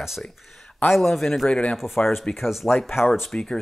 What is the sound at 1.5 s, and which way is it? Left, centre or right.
Speech, left.